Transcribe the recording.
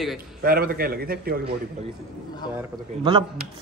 पैर में तो क्या लगी थी, एक्टिवा की बॉडी पर लगी थी पैर पर तो क्या। मतलब।